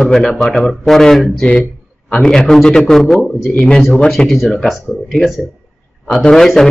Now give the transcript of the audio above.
করবে না, বাট আমার পরের যে আমি এখন যেটা করব যে ইমেজ হোভার সেটির জন্য কাজ করবে, ঠিক আছে। আদারওয়াইজ আমি